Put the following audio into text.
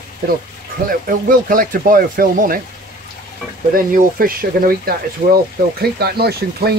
It will collect a biofilm on it, but then your fish are going to eat that as well. They'll keep that nice and clean.